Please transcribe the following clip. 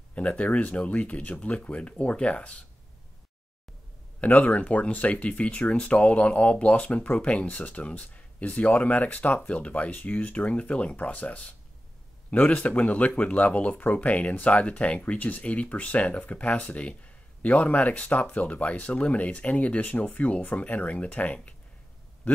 and that there is no leakage of liquid or gas. Another important safety feature installed on all Blossman propane systems is the automatic stop fill device used during the filling process. Notice that when the liquid level of propane inside the tank reaches 80% of capacity, the automatic stop fill device eliminates any additional fuel from entering the tank. This